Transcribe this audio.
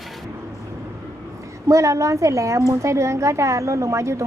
เมื่อเราร่อนเสร็จแล้วมูลไส้เดือนก็จะหล่นลงมาอยู่ตรง